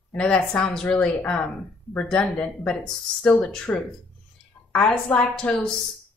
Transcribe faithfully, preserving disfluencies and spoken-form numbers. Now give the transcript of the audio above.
I know that sounds really um, redundant, but it's still the truth. As lactose